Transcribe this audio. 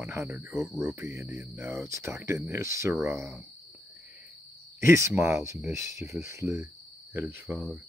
100 rupee Indian notes tucked in his sarong. He smiles mischievously at his father.